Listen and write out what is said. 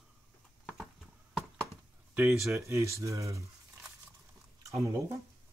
Deze is de analoge.